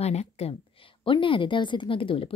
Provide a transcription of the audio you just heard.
වණක්කම්. ඔන්න අද දවසේදී මගේ දුවල.